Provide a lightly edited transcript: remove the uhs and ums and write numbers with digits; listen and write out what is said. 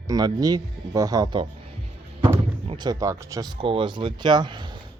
На дні багато. Ну, це так, часткове злиття.